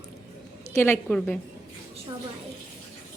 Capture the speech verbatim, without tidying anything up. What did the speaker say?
কে like করবে? সবাই।